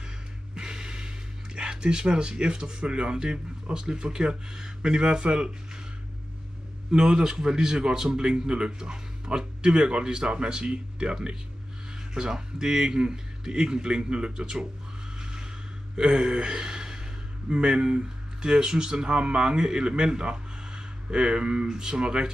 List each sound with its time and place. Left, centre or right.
0.6 s speech: centre
6.9 s speech: centre
15.1 s a sound: centre
16.0 s a man's voice: centre